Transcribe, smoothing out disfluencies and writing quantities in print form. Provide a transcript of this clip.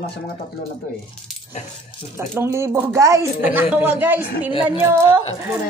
Na sa mga tatlo na to eh. 3,000 guys. Tanawa guys. Tingnan nyo. Tatlo na.